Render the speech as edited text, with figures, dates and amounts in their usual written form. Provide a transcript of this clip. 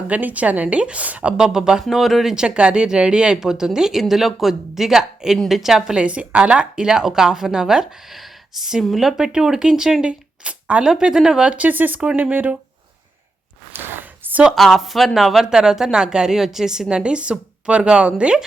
మగ్గనిచ్చానండి. అబ్బబ్బబ్బా, నోరూరించే curry ready అయిపోతుంది. ఇందులో కొద్దిగా ఎండు చేపలేసి అలా ఇలా ఒక half an hour సిమ్లో పెట్టి ఉడికించండి. అలోపు ఏదైనా వర్క్ చేసేసుకోండి మీరు. So half an hour తర్వాత నా కర్రీ వచ్చేసిందండి. సూపర్గా ఉంది.